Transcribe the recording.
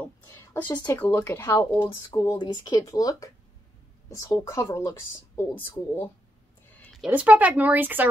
Let's just take a look at how old school these kids look. This whole cover looks old school. Yeah, this brought back memories because I